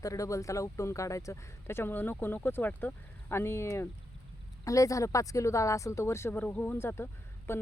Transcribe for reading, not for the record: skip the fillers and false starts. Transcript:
तर डबल त्याला उपटून काढायचं, त्याच्यामुळं नको नकोच वाटतं. आणि लय झालं 5 किलो डाळ असेल तर वर्षभर होऊन जातं. पण.